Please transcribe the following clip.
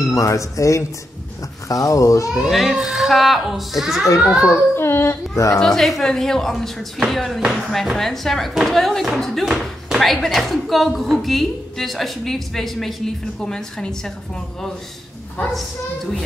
Maar het is één chaos, hè? Een chaos. Het is één ongelooflijk. Het was even een heel ander soort video dan dat jullie van mij gewend zijn. Maar ik vond het wel heel leuk om te doen. Maar ik ben echt een kookrookie. Dus alsjeblieft, wees een beetje lief in de comments. Ga niet zeggen van: Roos, wat doe je?